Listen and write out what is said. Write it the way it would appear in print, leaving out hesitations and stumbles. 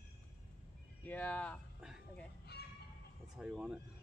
Yeah. Okay. That's how you want it.